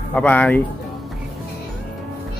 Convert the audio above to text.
拜拜。